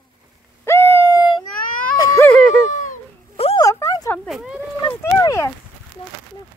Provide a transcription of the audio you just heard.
No! Ooh, I found something. It's mysterious. No, no.